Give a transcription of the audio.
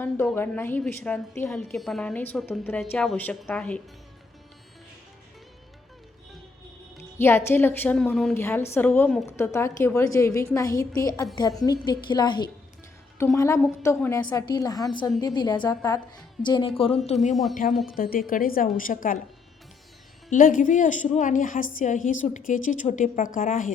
मन दोघांनाही विश्रांती, हलकेपणा आणि स्वातंत्र्याची आवश्यकता आहे. याचे लक्षण म्हणून घ्याल. सर्व मुक्तता केवळ जैविक नाही, ती आध्यात्मिक देखील आहे. तुम्हाला मुक्त होण्यासाठी लहान संधी दिल्या जातात, जेणेकरून तुम्ही मोठ्या मुक्ततेकडे जाऊ शकाल. लघवी, अश्रू आणि हास्य ही सुटकेचे छोटे प्रकार आहेत.